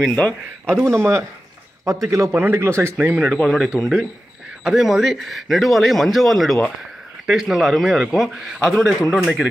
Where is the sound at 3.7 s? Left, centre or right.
Left.